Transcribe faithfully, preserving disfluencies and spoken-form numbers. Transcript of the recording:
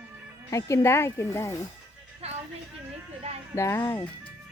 ให้กินได้กินได้ ถ้าเอาให้กินนี่คือได้ ได้